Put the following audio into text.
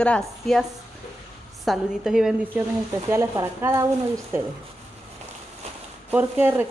Gracias. Saluditos y bendiciones especiales para cada uno de ustedes. Porque